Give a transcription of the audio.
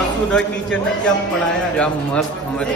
सुधा teacher ने क्या पढ़ाया, क्या मस्त हमें।